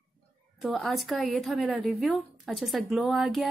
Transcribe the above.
तो आज का ये था मेरा रिव्यू। अच्छा सा ग्लो आ गया।